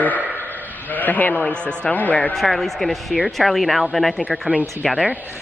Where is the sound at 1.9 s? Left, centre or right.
Left.